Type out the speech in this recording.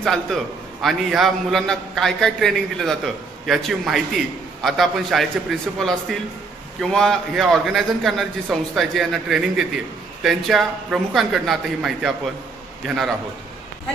चालतं आणि ह्या मुलांना काय काय ट्रेनिंग दिलं जातं याची माहिती आता आपण शाळेचे प्रिन्सिपल असतील किंवा हे ऑर्गनायझेशन करणारी जी संस्था आहे, जी यांना ट्रेनिंग देते, त्यांच्या प्रमुखांकडनं आता ही माहिती आपण घेणार आहोत.